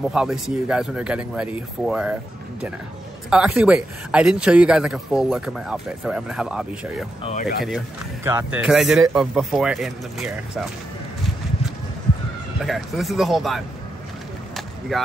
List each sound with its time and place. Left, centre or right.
0.1 s speech: centre
3.3 s speech: centre
7.3 s speech: left
7.6 s speech: centre
12.6 s speech: centre
14.9 s speech: centre